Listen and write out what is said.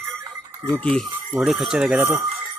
जो कि घोड़े खच्चर वगैरह पर।